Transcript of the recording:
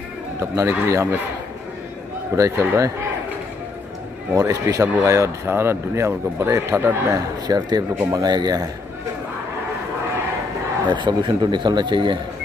दफनाने के लिए यहाँ में खुदाई चल रहा है और SP साहब लोग आए और सारा दुनिया उनको बड़े तादाद में CRPF लोग को मंगाया गया है। एक सोल्यूशन तो निकलना चाहिए।